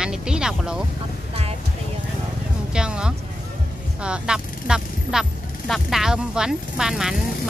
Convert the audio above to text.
នាទី10គីឡូ អត់ដែលផ្ទៀង អញ្ចឹងហ៎10 10 10 10ដើមវិញបានប៉ុន្មាន?